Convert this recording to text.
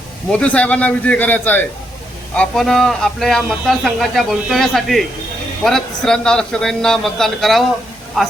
मोदी साहेबांना विजयी करायचा आहे. आपण आपल्या या मतदारसंघाच्या भवितव्यासाठी परत तिसऱ्यांदा रक्षाताईंना मतदान करावं.